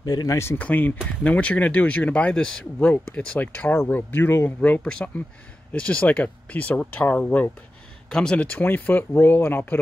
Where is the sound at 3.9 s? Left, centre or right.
Left.